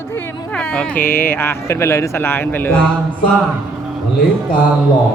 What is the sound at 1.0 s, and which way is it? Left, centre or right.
Speech, left.